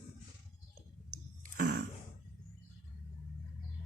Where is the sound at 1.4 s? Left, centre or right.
Right.